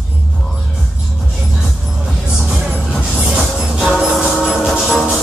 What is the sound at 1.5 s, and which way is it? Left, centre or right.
Music, centre.